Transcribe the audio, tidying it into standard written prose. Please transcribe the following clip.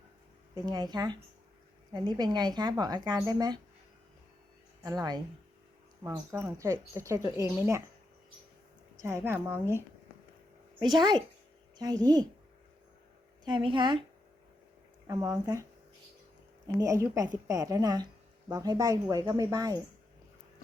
เป็นไงคะ อันนี้เป็นไงคะ บอกอาการได้ไหม อร่อย มองกล้องใช่จะใช่ตัวเองไหมเนี่ย ใช่ป่ะ มองงี้ ไม่ใช่ ใช่ดิ ใช่ไหมคะ เอามองซะ อันนี้อายุ88แล้วนะ บอกให้ใบ้หวยก็ไม่ใบ้